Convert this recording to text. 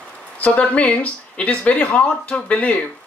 So that means it is very hard to believe.